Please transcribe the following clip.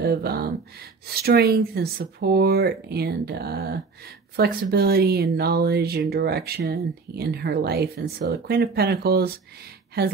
Of strength and support and flexibility and knowledge and direction in her life. And so the Queen of Pentacles has